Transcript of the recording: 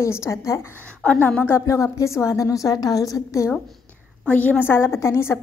Test आता है। और नमक आप लोग आपके स्वाद अनुसार डाल सकते हो। और ये मसाला पता नहीं सब।